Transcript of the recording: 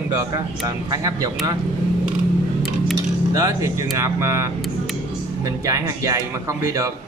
Được á, là mình phải áp dụng nó. Đó thì trường hợp mà mình chạy hàng dài mà không đi được.